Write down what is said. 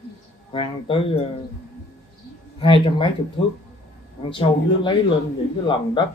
Khoan tới 200 mấy chục thước, khoan sâu dưới lấy lên những cái lòng đất.